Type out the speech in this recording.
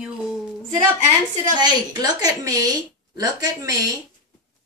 Sit up, Em, sit up. Hey, look at me. Look at me.